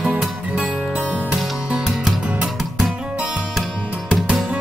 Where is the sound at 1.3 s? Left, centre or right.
Centre.